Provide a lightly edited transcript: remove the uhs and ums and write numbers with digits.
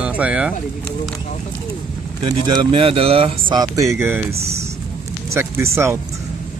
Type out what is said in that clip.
Saya. Dan di dalamnya adalah sate, guys. Check this out.